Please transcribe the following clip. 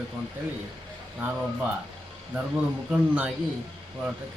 ಅಂತೇಳಿ ನಾನೊಬ್ಬ ಧರ್ಮದ ಮುಖಂಡನಾಗಿ ಹೋರಾಟಕ್ಕೆ.